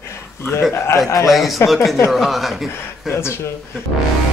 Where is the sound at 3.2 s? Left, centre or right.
Left.